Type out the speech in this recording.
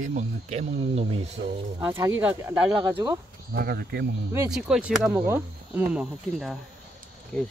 깨먹는 놈이 있어. 아, 자기가 날라가지고? 나가지고 깨먹는 왜 지 걸 지가 먹어? 어머머, 웃긴다.